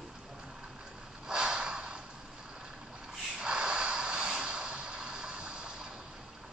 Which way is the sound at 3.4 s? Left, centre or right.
Right.